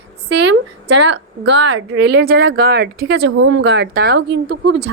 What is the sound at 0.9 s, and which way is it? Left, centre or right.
Speech, right.